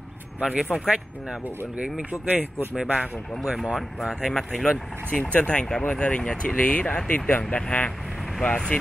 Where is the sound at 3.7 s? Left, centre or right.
Centre.